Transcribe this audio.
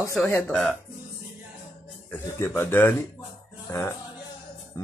Ao seu redor. Esse aqui é para Dani. Né?